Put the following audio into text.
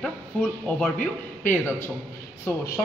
ফুল overview পেয়ে যাচ্ছ। So.